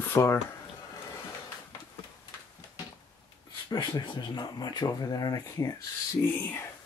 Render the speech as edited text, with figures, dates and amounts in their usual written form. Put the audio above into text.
Far. Especially if there's not much over there and I can't see.